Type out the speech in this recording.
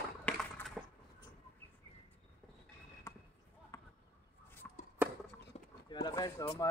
ये वाला बैट।